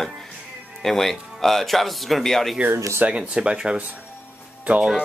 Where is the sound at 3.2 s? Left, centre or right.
Centre.